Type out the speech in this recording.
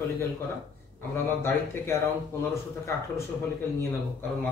Follicle করা। আমরা আমার দাড়ি থেকে অ্যারাউন্ড 1500 থেকে 1800 ফলিকল নিয়ে নেবো, কারণ।